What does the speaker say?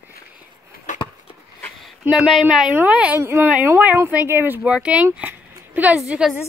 No, Matt, you know why I don't think it was working? Because this.